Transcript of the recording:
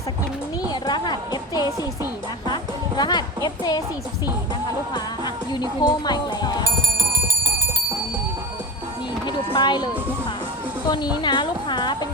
Skinny รหัส FJ44 นะคะ รหัส FJ44 นะคะ ลูกค้าอ่ะ Uniqlo มาอีกแล้ว นี่ให้ดูป้ายเลยลูกค้า ตัวนี้นะลูกค้าเป็น